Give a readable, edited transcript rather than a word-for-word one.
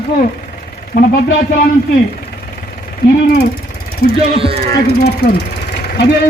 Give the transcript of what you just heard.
మన భద్రాచలం నుంచి ఇరువురు ఉద్యోగ నాయకులు వస్తారు. అదే.